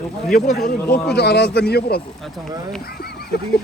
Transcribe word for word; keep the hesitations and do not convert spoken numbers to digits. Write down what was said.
Niye burası oğlum? Koskoca arazide niye burası? Ha tamam.